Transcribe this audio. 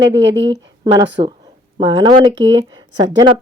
ఏది? మనస్సు. మానవునికి సజ్జన.